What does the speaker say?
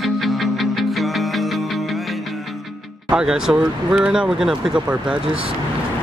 Alright guys, so right now we're gonna pick up our badges.